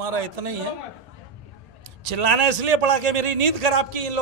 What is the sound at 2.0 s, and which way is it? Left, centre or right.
A man's voice, right.